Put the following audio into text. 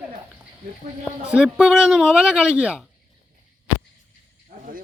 Slip ഇവിടെ ഒന്ന് മൊബൈലെ കളിക്കുക.